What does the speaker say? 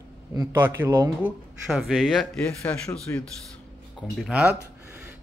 Um toque longo, chaveia e fecha os vidros. Combinado?